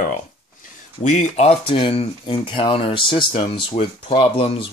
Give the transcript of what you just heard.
We often encounter systems with problems.